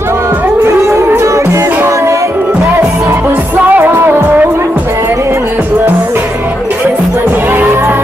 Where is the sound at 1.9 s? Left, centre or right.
Right.